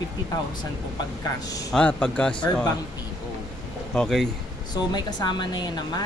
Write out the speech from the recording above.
50,000 po pag cash. Ah, pag cash. Or bank PO. Okay. So may kasama na yan na.